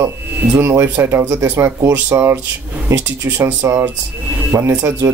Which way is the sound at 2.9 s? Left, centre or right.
Right.